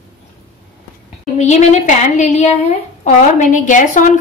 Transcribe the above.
ये मैंने पैन ले लिया है और मैंने गैस ऑन।